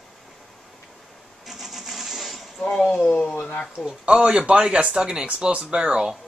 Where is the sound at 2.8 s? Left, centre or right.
Left.